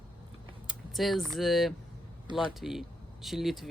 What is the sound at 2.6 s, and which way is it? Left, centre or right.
Speech, centre.